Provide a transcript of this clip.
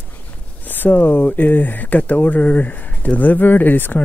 So it got the order delivered. It is currently